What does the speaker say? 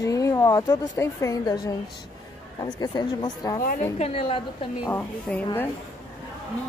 Ó, todos têm fenda, gente. Tava esquecendo de mostrar a Olha o fenda. Canelado também. Ó, fenda.